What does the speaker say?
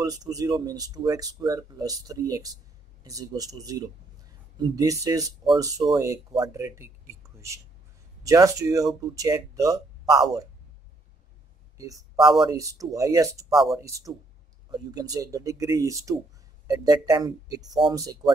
Equals to 0 means 2x square plus 3x is equals to 0. This is also a quadratic equation. Just you have to check the power. If power is 2, highest power is 2, or you can say the degree is 2, at that time it forms a quadratic.